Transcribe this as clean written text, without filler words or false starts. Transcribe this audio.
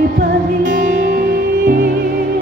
Pa rin.